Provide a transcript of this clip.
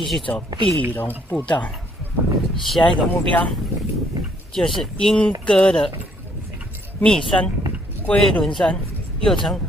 继续走碧龙步道，下一个目标就是莺歌的密山龟轮山，又称。